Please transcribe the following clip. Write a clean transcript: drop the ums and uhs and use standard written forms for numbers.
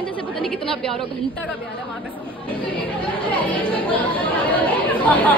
जैसे पता नहीं कितना प्यार हो, घंटा का प्यार है वहाँ का।